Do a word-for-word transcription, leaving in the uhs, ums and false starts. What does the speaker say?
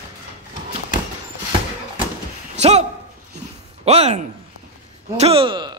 Stop! One, two.